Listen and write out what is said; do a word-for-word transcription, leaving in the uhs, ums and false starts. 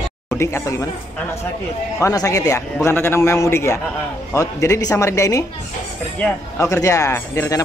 Mudik atau gimana? Anak sakit. Oh, anak sakit ya? Bukan rencana memang mudik ya? Uh-uh. Oh, jadi di Samarinda ini? Kerja. Oh, kerja. Di rencana.